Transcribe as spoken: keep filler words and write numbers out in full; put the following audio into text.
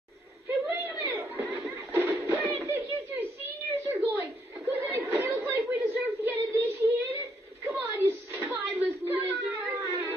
Hey, wait a minute! Where do you think you two seniors are going? Because you look like we deserve to get initiated? Come on, you spineless lizard!